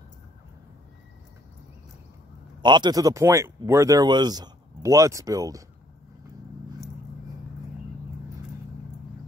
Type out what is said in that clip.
Often to the point where there was blood spilled.